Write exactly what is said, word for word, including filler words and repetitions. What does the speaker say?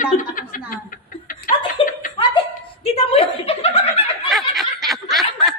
Tapos na. Ate, ate, kita mo yun.